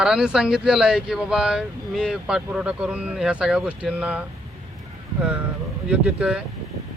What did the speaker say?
सरांनी सांगितलेलं आहे की बाबा, मी पाठपुरावठा करून ह्या सगळ्या गोष्टींना योग्य ते.